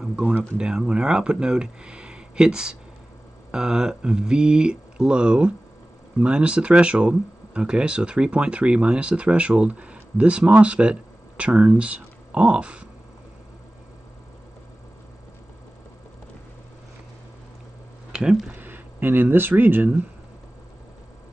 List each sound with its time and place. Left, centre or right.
0.4 s speech: centre
18.6 s speech: right